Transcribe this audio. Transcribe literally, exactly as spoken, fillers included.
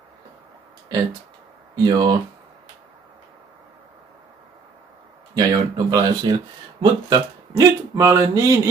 Et joo. Ja joo, no sillä. Mutta nyt mä olen niin.